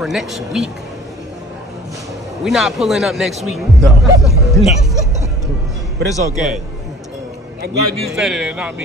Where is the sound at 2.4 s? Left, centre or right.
Centre.